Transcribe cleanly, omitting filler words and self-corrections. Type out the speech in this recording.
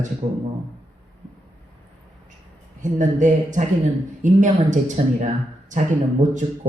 가지고 뭐 했는데 자기는 임명은 제천이라 자기는 못 죽고.